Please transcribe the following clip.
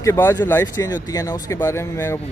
के बाद जो लाइफ चेंज होती है ना, उसके बारे में मैं।